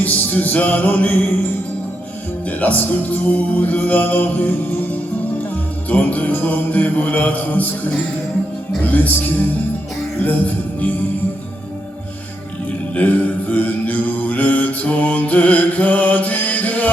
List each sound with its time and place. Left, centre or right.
0.0 s mantra: left
2.5 s mantra: left
5.9 s mantra: left
10.2 s music: left
12.9 s mantra: left